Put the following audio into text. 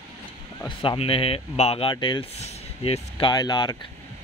सामने है बागा टेल्स, ये स्काई लार्क।